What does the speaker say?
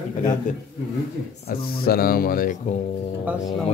خیریت ہے؟ السلام علیکم۔